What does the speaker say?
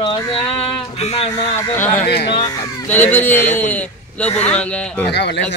அண்ணா அப்புறம் நிறைய பேர் லவ் பண்ணுவாங்க.